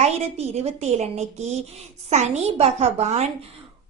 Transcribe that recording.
2027 அன்னைக்கு சனி பகவான்.